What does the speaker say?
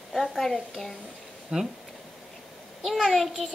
わかるって。ん？今の。